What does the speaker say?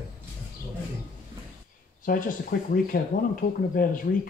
So just a quick recap. What I'm talking about is